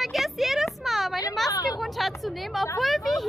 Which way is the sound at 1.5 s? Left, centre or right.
Left.